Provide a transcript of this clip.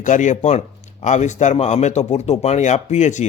અધિકારીએ પણ આ વિસ્તારમાં અમે તો પૂરતું પાણી આપીએ છીએ.